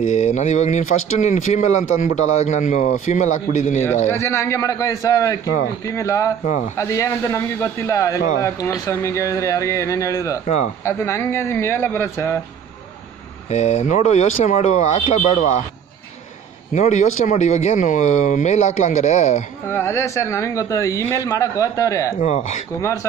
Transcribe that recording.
ನಾನು ಇವಾಗ ನೀನು ಫಸ್ಟ್ ನೀನು ಫೀಮೇಲ್ ಅಂತ ಅಂದ್ಬಿಟ್ಟಲ್ಲ, ಈಗ ನಾನು ಫೀಮೇಲ್ ಹಾಕ್ಬಿಟ್ಟಿದ್ದೀನಿ ಈಗ. ಎಷ್ಟೋ ಜನ ಹಂಗೆ ಮಾಡಕ್ ಹೋಗಿ ಸರ್, ಫೀಮೇಲ್ ಅದು ಏನಂತ ನಮ್ಗೆ ಗೊತ್ತಿಲ್ಲ. ಎಲ್ಲ ಕುಮಾರಸ್ವಾಮಿಗೆ ಹೇಳಿದ್ರೆ ಯಾರಿಗೆ ಏನೇನು ಹೇಳಿದ್ರು, ಅದು ನಂಗೆ ಮೇಲೆ ಬರುತ್ತೆ ಸರ್. ಏ ನೋಡು, ಯೋಚನೆ ಮಾಡು, ಹಾಕ್ಲಾ ಬೇಡವಾ? ನೋಡಿ ಯೋಚನೆ ಮಾಡು, ಇವಾಗೇನು ಮೇಲ್ ಹಾಕ್ಲಾ ಹಂಗಾರೆ? ಅದೇ ಸರ್, ನನಗೆ ಗೊತ್ತ, ಇಮೇಲ್ ಮಾಡಕ್ ಹೋಗ್ತವ್ರೆ ಕುಮಾರಸ್ವಾಮಿ.